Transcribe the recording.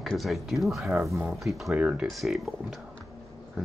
Because I do have multiplayer disabled.